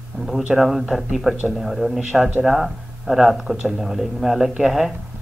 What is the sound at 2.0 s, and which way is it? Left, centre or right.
Speech, centre.